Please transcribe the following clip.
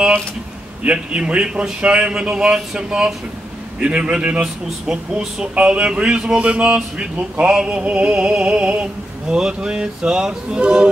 Наші, як і ми прощаємо винуватцям нашим. І не веди нас у спокусу, але визволи нас від лукавого. Бо Твоє царство.